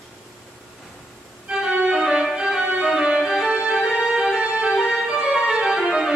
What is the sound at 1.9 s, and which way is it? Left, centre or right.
Music, centre.